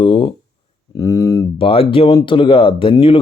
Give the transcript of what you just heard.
భాగ్యవంతులుగా, ధన్యులుగా.